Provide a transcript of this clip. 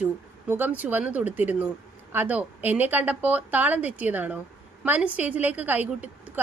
മുഖം ചുവന്നു തുടുത്തിരുന്നു. അതോ എന്നെ കണ്ടപ്പോ താളം തെറ്റിയതാണോ? മനു സ്റ്റേജിലേക്ക്.